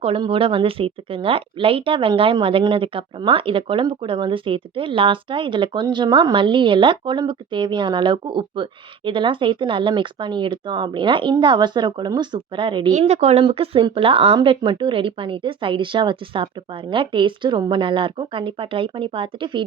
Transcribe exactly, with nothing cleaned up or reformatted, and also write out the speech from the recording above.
குழம்போட வந்து சேர்த்துக்குங்க. லைட்டாக வெங்காயம் வதங்கினதுக்கப்புறமா இதை குழம்பு கூட வந்து சேர்த்துட்டு லாஸ்ட்டாக இதில் கொஞ்சமாக மல்லி இலை, குழம்புக்கு தேவையான அளவுக்கு உப்பு இதெல்லாம் சேர்த்து நல்லா மிக்ஸ் பண்ணி எடுத்தோம் அப்படின்னா இந்த அவசர குழம்பு சூப்பராக ரெடி. இந்த குழம்புக்கு சிம்பிளாக ஆம்லெட் மட்டும் ரெடி பண்ணிவிட்டு சைட் டிஷ்ஷாக வச்சு சாப்பிட்டு பாருங்கள். டேஸ்ட்டு ரொம்ப நல்லாயிருக்கும். கண்டிப்பாக ட்ரை பண்ணி பார்த்துட்டு ஃபீட்.